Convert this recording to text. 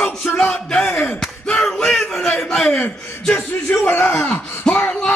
Folks are not dead. They're living, amen. Just as you and I are alive.